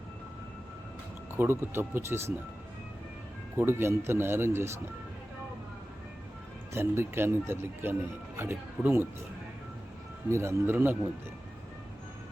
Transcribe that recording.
కొడుకు తప్పు చేసిన, కొడుకు ఎంత నేరం చేసినా తండ్రికి కానీ తల్లికి కానీ ఆడెప్పుడూ ముద్దే. మీరందరూ నాకు ముద్దే.